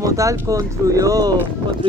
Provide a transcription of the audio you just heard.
Como tal, construyó